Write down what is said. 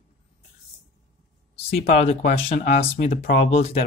C part of the question asks me the probability that